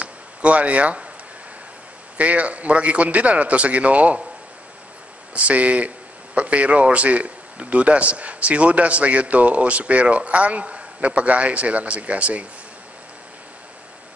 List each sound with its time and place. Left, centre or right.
0.0 s a sound: right
2.1 s a man's voice: right
5.3 s a man's voice: right